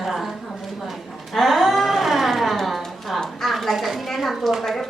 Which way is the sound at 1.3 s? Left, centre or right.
Centre.